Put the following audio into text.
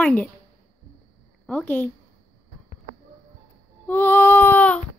Find it. Okay. Oh!